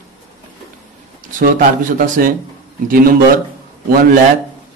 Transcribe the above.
চ' তাৰপিছত আছে D number 1 lakh.